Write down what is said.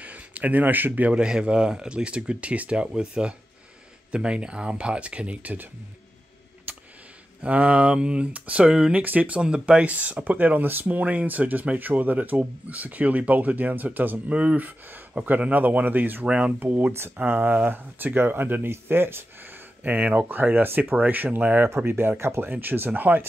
And then I should be able to have at least a good test out with the main arm parts connected. So next steps on the base, I put that on this morning, so just made sure that it's all securely bolted down so it doesn't move. I've got another one of these round boards to go underneath that, and I'll create a separation layer probably about a couple of inches in height.